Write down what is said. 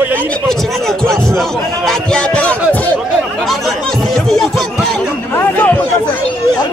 Ɛne kukyerɛ ne nkurɔfoɔ. Ɛdeɛ bɛn nti ɛna mo asisi yɛ container?